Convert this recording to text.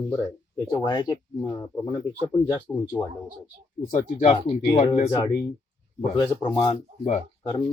Number आहे, त्याच्या वयाच्या प्रमाणापेक्षा पण जास्त उंची वाढल्या ऊसाची. ऊसाची जास्त उंची वाढली असेल. जाडी, फुटव्याचं प्रमाण. कारण.